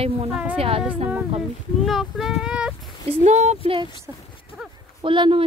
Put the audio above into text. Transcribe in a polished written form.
Muna kasi alis naman kami. Snowflakes! Snowflakes! Wala naman.